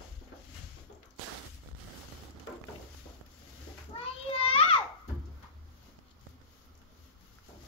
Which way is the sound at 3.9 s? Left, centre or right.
Left.